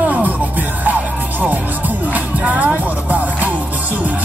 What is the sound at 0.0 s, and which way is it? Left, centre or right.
Music, right.